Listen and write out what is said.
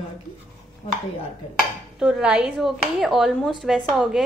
और तैयार कर लिया। तो राइस होके ये ऑलमोस्ट वैसा हो गया।